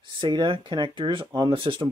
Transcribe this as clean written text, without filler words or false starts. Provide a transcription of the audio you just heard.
SATA connectors on the system